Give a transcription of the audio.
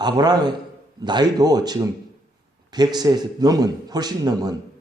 아브라함의 나이도 지금 100세에서 넘은, 훨씬 넘은.